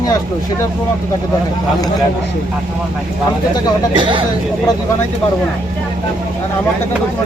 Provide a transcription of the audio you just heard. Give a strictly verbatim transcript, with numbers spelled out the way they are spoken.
নিয়ে আসলো সেটার প্রমাণ তো তাকে দেখাইতে হবে। অবশ্যই আমি তো তাকে হঠাৎ করে অপরাধী বানাইতে পারবো না, কারণ আমার তো একটা ডকুমেন্ট।